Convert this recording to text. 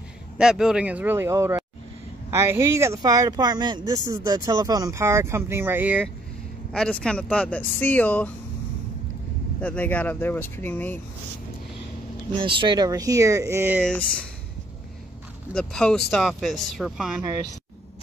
That building is really old, right? All right, here you got the fire department. This is the telephone and power company right here. I just kind of thought that seal that they got up there was pretty neat. And then straight over here is the post office for Pinehurst.